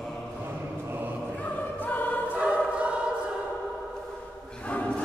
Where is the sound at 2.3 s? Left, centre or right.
Centre.